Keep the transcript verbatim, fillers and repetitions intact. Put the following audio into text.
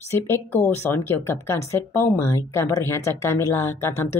สิบเอ็กซ์ Go สอนเกี่ยวกับการเซตเป้าหมาย การบริหารจัดการเวลา การทำธุ